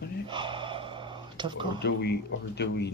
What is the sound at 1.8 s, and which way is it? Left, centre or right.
Speech, left.